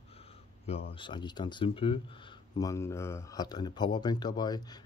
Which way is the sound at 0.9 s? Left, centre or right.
Centre.